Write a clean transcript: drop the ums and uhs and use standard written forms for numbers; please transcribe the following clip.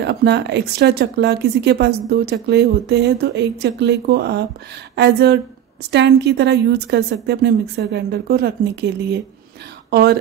अपना एक्स्ट्रा चकला, किसी के पास दो चकले होते हैं तो एक चकले को आप as a stand की तरह यूज़ कर सकते हैं अपने मिक्सर ग्राइंडर को रखने के लिए। और